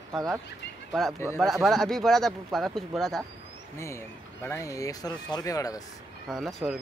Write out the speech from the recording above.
पगार बड़ा, बड़ा, अभी बड़ा था पगार, कुछ बड़ा था? नहीं, बड़ा नहीं, 100 रुपये बड़ा बस। हाँ ना, 100।